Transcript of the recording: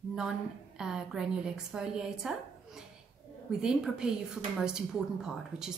Non-granular exfoliator. We then prepare you for the most important part, which is